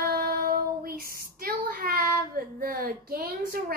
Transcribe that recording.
So we still have the gangs around.